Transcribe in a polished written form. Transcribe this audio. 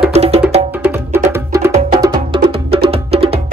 (no speech)